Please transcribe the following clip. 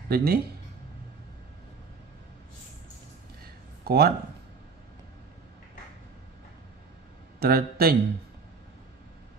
ដូចនេះគាត់ត្រូវទិញ។